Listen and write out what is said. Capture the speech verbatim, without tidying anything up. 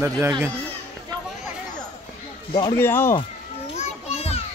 अंदर जाके दौड़ के जाओ।